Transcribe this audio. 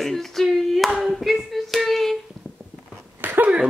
Christmas tree, oh Christmas tree. Come here.